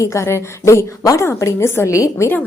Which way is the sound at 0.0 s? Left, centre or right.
Left.